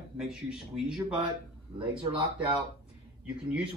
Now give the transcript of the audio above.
Make sure you squeeze your butt, legs are locked out. You can use